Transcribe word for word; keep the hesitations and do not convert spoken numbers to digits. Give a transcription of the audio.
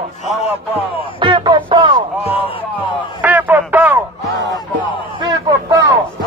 Our power. People power. People power. People power.